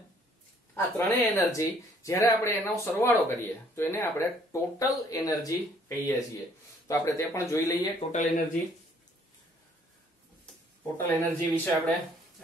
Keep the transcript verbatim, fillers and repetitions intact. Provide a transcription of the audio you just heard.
આ ત્રણેય એનર્જી જ્યારે આપણે એનો સરવાળો કરીએ તો એને આપણે ટોટલ એનર્જી કહીએ છીએ. તો આપણે તે પણ જોઈ લઈએ. Total energy total energy વિશે આપણે.